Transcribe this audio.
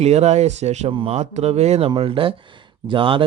ക്ലിയറായ ശേഷം മാത്രമേ നമ്മളുടെ ജാതക.